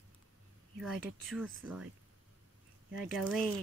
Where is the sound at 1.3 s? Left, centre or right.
Centre.